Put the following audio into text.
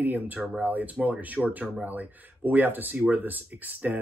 Medium-term rally. It's more like a short-term rally, but we have to see where this extends.